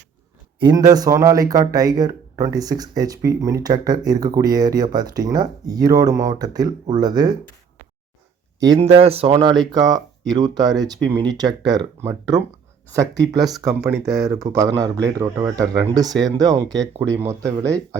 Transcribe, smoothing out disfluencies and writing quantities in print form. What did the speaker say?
இந்த Sonalika tiger 26 HP mini tractor இருக்கக்கூடிய area பார்த்துட்டிங்கன்னா ஈரோடு மாவட்டத்தில் உள்ளது. இந்த சோனாலிகா 26 HP mini tractor மற்றும் சக்தி ப்ளஸ் கம்பெனி தயாரிப்பு 16 பிளேட் ரோட்டோவேட்டர் ரெண்டு சேர்ந்து அவங்க கேட்கக்கூடிய மொத்த விலை.